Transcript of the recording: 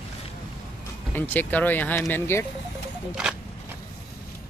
And check करो, यहाँ है मेन गेट।